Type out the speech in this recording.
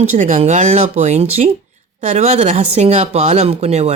ఉంచిన గంగాళంలో పోయించి తరువాత రహస్యంగా పాలు అమ్ముకునేవాడు.